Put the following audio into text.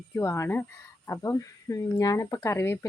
ക്കുവാണ്. അപ്പം ഞാനിപ്പോൾ കറിവേപ്പില.